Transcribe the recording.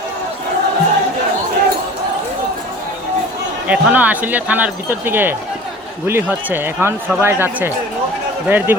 এখনো আশুলিয়া থানার ভিতর থেকে গুলি হচ্ছে, এখন সবাই যাচ্ছে বের দিব।